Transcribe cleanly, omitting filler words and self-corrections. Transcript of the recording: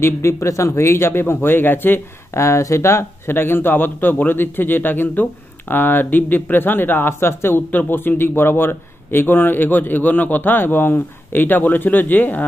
Deep depression হয়েই যাবে এবং হয়ে গেছে। সেটা কিন্তু আপাতত বলে দিচ্ছে যে এটা কিন্তু ডিপ ডিপ্রেশন, এটা আস্তে আস্তে উত্তর পশ্চিম দিক বরাবর এগোনোর কথা। এবং এইটা বলেছিল যে